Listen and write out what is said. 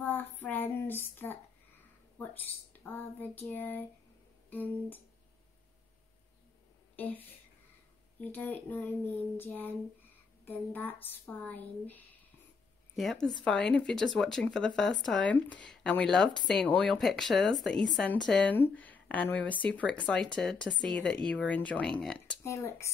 Our friends that watched our video, and if you don't know me and Jen, then that's fine. Yep, it's fine if you're just watching for the first time. And we loved seeing all your pictures that you sent in, and we were super excited to see that you were enjoying it. They look